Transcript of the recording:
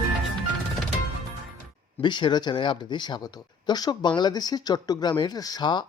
বিশ্বের রচনায় আপনাদের স্বাগত। দর্শক, বাংলাদেশের চট্টগ্রামের শাহ